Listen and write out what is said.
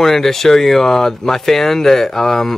I wanted to show you my fan that